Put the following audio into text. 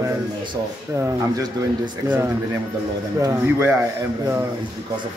So I'm just doing this, exalting the name of the Lord. And to be where I am right now is because of